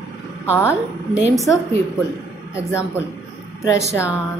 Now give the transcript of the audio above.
All names of people. Example, Prashant.